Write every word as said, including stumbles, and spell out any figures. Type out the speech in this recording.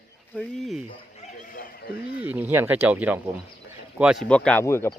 เฮ้ย เฮ้ยนี่เฮียนเข้าเจ้าพี่น้องผม ก็สิบ่กล้าเวอร์กับ